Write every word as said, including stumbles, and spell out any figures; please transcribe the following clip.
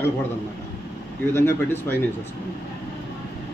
తగలకూడదు అనమాట. ఈ విధంగా పెట్టేసి పైన వేసేసుకోండి.